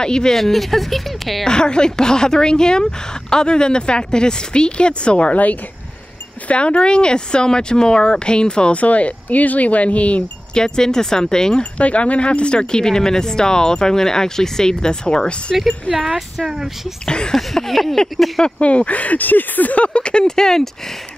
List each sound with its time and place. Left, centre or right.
0.0 s speech: centre
1.5 s speech: centre
10.6 s speech: centre
11.8 s speech: left
15.5 s speech: centre
17.0 s speech: centre
17.4 s speech: centre
18.4 s speech: left